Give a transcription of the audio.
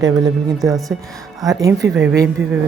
Available কিন্তু আছে। আর MP5।